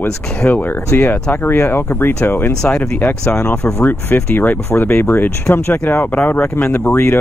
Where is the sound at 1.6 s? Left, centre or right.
Left.